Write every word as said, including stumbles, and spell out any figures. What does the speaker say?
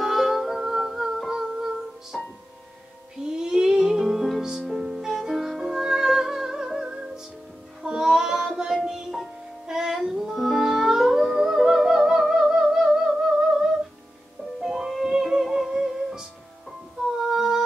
Peace and hearts, harmony and love. Peace.